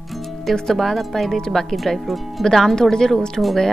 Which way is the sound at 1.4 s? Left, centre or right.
Centre.